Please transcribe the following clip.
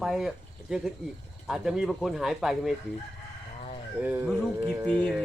ไปเจอกันอีก อาจจะมีบางคนหายไปใช่ไหมตี ใช่ เออ ไม่รู้กี่ปี